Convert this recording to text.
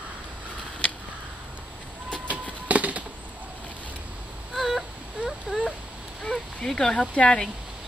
Here you go, help Daddy.